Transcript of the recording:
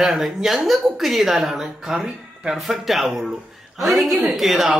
ഞങ്ങൾ കുക്ക് ചെയ്താലാണ് കറി പെർഫെക്റ്റ് ആവുള്ളൂ. കുക്ക് ചെയ്താ.